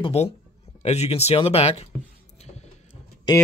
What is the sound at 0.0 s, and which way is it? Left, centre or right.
Speech, left.